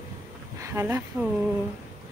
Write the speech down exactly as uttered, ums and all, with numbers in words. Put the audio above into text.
Alafu.